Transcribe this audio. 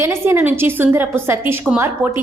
జనసేన నుంచి సుందరపు సతీష్ కుమార్ పోటీ.